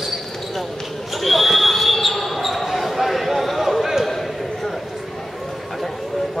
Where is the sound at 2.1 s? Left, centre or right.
Centre.